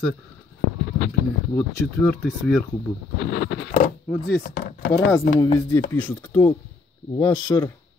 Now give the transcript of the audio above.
Вот четвертый сверху был. Вот здесь по-разному везде пишут. Кто washer.